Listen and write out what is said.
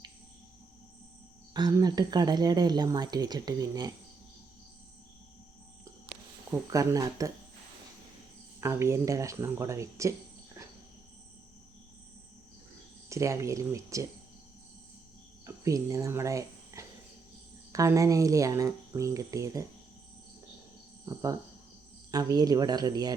എന്നിട്ട് കടലയുടെ എല്ലാം മാറ്റി വെച്ചിട്ട് പിന്നെ കുക്കറിനകത്ത് അവിയലിന്റെ കഷ്ണം കൂടെ വെച്ച് ഇച്ചിരി അവിയലും വെച്ച്, പിന്നെ നമ്മുടെ കണ്ണനയിലയാണ് മീൻ കിട്ടിയത്. അപ്പം അവിയലിവിടെ റെഡിയായി.